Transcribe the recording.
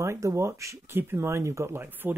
Like the watch, keep in mind you've got like 40